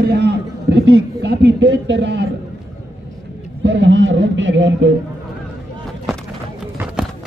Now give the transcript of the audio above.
यहाँ ऋतिक काफी तेज तर्रार, पर वहां रोक दिया गया उनको।